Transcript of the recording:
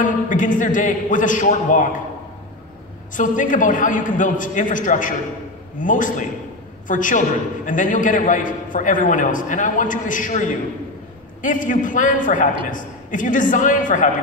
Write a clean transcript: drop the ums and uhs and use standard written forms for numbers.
Begins their day with a short walk. So think about how you can build infrastructure mostly for children, and then you'll get it right for everyone else. And I want to assure you, if you plan for happiness, if you design for happiness,